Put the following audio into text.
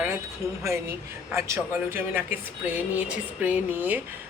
রাত ঘুম হয়নি। আজ সকালে উঠে আমি নাকে স্প্রে নিয়েছি, স্প্রে নিয়ে।